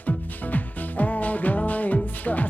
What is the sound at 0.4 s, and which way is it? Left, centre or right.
Music, left.